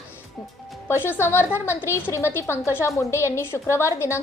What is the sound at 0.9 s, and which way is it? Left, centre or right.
A woman's voice, left.